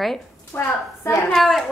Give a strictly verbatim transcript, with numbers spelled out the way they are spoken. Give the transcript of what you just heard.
Right? Well, somehow it